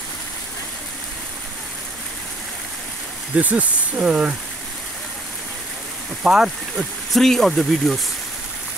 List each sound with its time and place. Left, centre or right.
3.3 s speech: right
6.2 s speech: centre
7.1 s speech: centre